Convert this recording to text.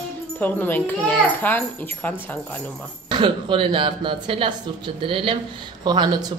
Թողնում ենք քնի այնքան, ինչքան ցանկանում է։ Խորենը արթնացել է, սուրճը դրել եմ, խոհանոցում։